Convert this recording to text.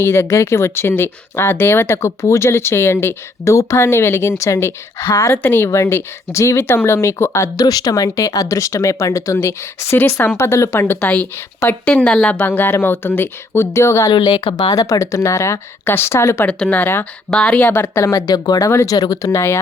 మీ దగ్గరికి వచ్చింది. ఆ దేవతకు పూజలు చేయండి, ధూపాన్ని వెలిగించండి, హారతిని ఇవ్వండి. జీవితంలో మీకు అదృష్టం అంటే అదృష్టమే పండుతుంది. సిరి సంపదలు పండుతాయి. పట్టిందల్లా బంగారం అవుతుంది. ఉద్యోగాలు లేక బాధపడుతున్నారా? కష్టాలు పడుతున్నారా? భార్యాభర్తల మధ్య గొడవలు జరుగుతున్నాయా?